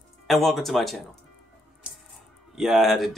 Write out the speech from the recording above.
And welcome to my channel. Yeah, I had to